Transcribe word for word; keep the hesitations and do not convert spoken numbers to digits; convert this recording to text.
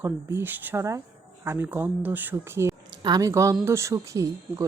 বিষ ছড়ায়, আমি গন্ধ শুকিয়ে আমি গন্ধ শুকি।